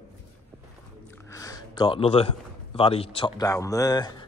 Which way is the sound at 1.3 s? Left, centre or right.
Centre.